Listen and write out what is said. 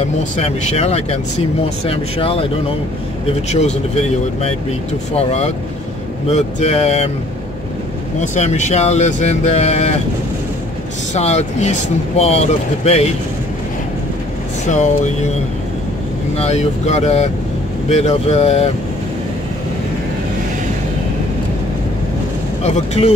Mont Saint-Michel. I can see Mont Saint-Michel. I don't know if it shows in the video, it might be too far out. But Mont Saint-Michel is in the southeastern part of the bay. So now you've got a bit of a clue.